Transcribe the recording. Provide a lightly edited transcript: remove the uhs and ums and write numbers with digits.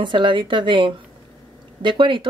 Ensaladita de cuerito.